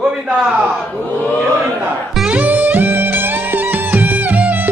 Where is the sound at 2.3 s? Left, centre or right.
Right.